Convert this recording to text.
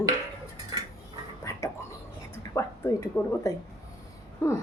ভাতটা কমিয়ে নিই, এতটা ভাত তো একটু করবো তাই। হুম।